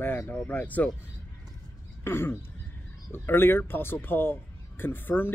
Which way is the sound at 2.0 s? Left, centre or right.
Left.